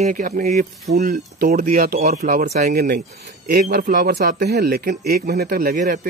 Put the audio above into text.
है कि आपने ये फूल तोड़ दिया तो और फ्लावर्स आएंगे, नहीं, एक बार फ्लावर्स आते हैं लेकिन एक महीने तक लगे रहते।